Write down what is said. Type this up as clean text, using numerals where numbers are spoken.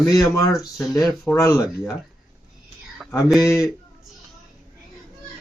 আমি আমার ছেলের ফোড়ার লাগিয়া আমি।